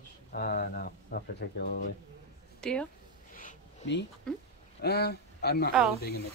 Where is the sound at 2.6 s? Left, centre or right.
Centre.